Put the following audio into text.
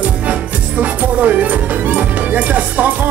दिस्तूच पडय. हें केस्तो.